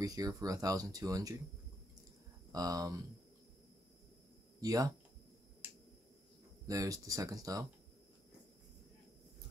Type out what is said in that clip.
Here for 1,200. Yeah. There's the second style.